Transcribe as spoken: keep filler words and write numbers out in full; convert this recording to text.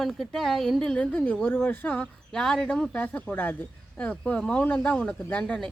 கிட்ட இன்றிலிருந்து நீ ஒரு வருஷம் யாரிடமும் பேசக்கூடாது, இப்போ மௌனம்தான் உனக்கு தண்டனை.